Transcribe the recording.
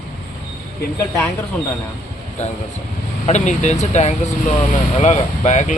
Chemical tankers ఉంటాయి. Tankers అంటే మీకు తెలిసి ట్యాంకర్స్లో ఎలాగా బ్యాగ్లో.